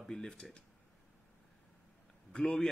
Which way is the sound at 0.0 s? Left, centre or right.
Centre.